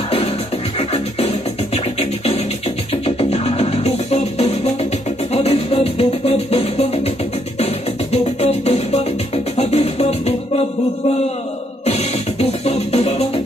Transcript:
(no speech)